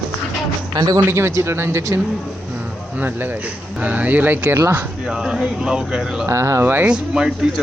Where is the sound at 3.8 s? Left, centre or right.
Right.